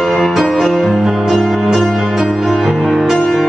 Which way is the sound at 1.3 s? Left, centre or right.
Centre.